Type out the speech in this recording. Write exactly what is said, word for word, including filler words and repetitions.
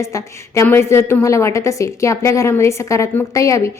असतात. त्यामुळे जर तुम्हाला वाटत असेल की आपल्या घरामध्ये सकारात्मकता यावी.